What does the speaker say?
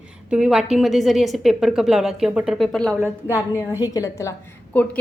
तुम्ही वाटीमध्ये जरी असे पेपर कप लावलात किंवा बटर पेपर लावलात, गार्ने हे केलं, त्याला कोट.